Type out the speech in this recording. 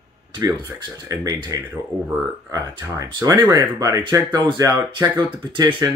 to be able to fix it and maintain it over time. So anyway, everybody, check those out. Check out the petition.